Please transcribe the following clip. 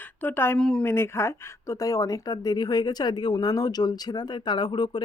তো টাইম মেনে খায়, তো তাই অনেকটা দেরি হয়ে গেছে। আর এদিকে উনানও জ্বলছে না, তাই তাড়াহুড়ো করে।